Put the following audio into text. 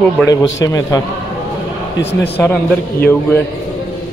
वो बड़े गुस्से में था, इसने सर अंदर किए हुए।